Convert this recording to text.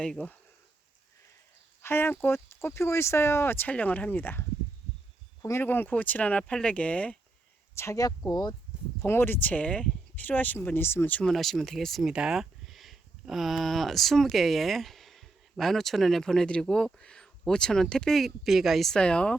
이거 하얀 꽃 꽃피고 있어요. 촬영을 합니다. 010-9571-84개 작약꽃 봉오리채 필요하신 분 있으면 주문하시면 되겠습니다. 20개에 15,000원에 보내드리고 5,000원 택배비가 있어요.